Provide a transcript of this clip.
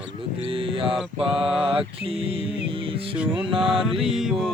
হলদিয়া পাখি সোনারি।